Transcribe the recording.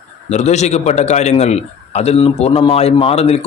നിർദ്ദേശിക്കപ്പെട്ട കാര്യങ്ങൾ അതിൽ നിന്നും പൂർണ്ണമായും മാറി നിൽക്കുക.